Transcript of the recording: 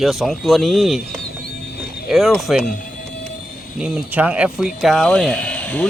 จอสองตัวนี้ Elephant นี่มันช้างแอฟริกาวะเนี่ย ดู